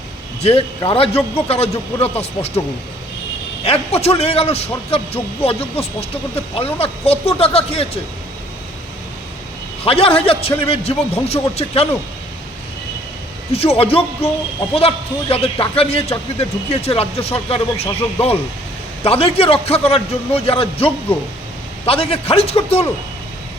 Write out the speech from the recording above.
যে কারা যোগ্য কারা যোগ্য না তা স্পষ্ট করুন। এক বছর লেগে গেল, সরকার যোগ্য অযোগ্য স্পষ্ট করতে পারলো না। কত টাকা খেয়েছে, হাজার হাজার ছেলে মেয়ের জীবন ধ্বংস করছে কেন? কিছু অযোগ্য অপদার্থ যাদের টাকা নিয়ে চাকরিতে ঢুকিয়েছে রাজ্য সরকার এবং শাসক দল, তাদেরকে রক্ষা করার জন্য যারা যোগ্য তাদেরকে খারিজ করতে হলো।